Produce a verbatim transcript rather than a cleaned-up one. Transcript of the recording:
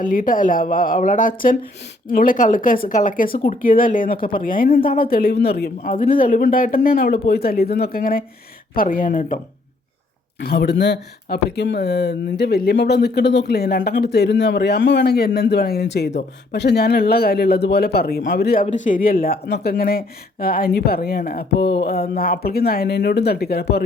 തല്ലിയിട്ട് അല്ല, അവളുടെ അച്ഛൻ ഇവളെ കള്ളക്കേസ് കള്ളക്കേസ് കുടുക്കിയതല്ലേ എന്നൊക്കെ പറയും. അതിനെന്താണോ തെളിവെന്നറിയും. അതിന് തെളിവുണ്ടായിട്ട് തന്നെയാണ് അവൾ പോയി തല്ലിയതെന്നൊക്കെ ഇങ്ങനെ പറയാണ് കേട്ടോ. അവിടുന്ന് അപ്പോഴേക്കും നിന്റെ വല്യമ്മ ഇവിടെ നിൽക്കേണ്ടത് നോക്കില്ലേ, ഞാൻ രണ്ടങ്ങോട്ട് തരും ഞാൻ പറയും. അമ്മ വേണമെങ്കിൽ എന്നെ എന്ത് വേണമെങ്കിലും ചെയ്തോ, പക്ഷേ ഞാനുള്ള കാര്യം ഉള്ളതുപോലെ പറയും, അവർ അവർ ശരിയല്ല എന്നൊക്കെ ഇങ്ങനെ അനി പറയാണ്. അപ്പോൾ അപ്പോഴേക്കും നയനോടും തട്ടിക്കാറ്. അപ്പോൾ.